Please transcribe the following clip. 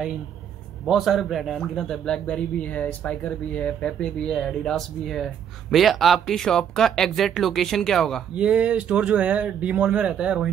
बहुत सारे ब्रांड हैं, अनगिनत है। ब्लैकबेरी भी है, स्पाइकर भी है, पेपे भी है, एडिडास भी है। भैया आपकी शॉप का एग्जैक्ट लोकेशन क्या होगा? ये स्टोर जो है डी मॉल में रहता है, रोहिणी।